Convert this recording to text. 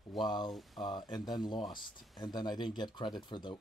while and then lost, and then I didn't get credit for the